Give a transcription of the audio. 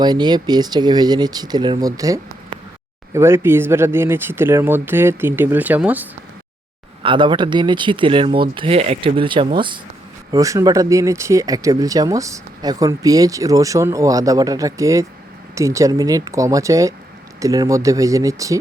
নিয়ে পেঁয়াজটাকে ভেজে নিচ্ছি তেলের মধ্যে। এবারে পেঁয়াজ বাটা দিয়ে নিচ্ছি তেলের মধ্যে 3 টেবিল চামচ। আদা বাটা দিয়ে নিচ্ছি তেলের মধ্যে 1 টেবিল চামচ। রসুন বাটা দিয়ে নিচ্ছি 1 টেবিল চামচ। এখন পেঁয়াজ, রসুন ও আদা বাটাটাকে 3-4 মিনিট কম আঁচে তেলের মধ্যে ভেজে নিচ্ছি।